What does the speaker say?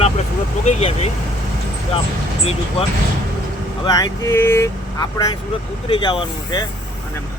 આપણે સુરત પહોંચી ગયા છીએ આ બ્રિજ ઉપર. હવે અહીંથી આપણે અહીં સુરત ઉતરી જવાનું છે અને.